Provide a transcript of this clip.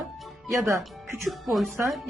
ya da küçük boysa.